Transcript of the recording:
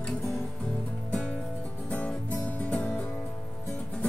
(no speech)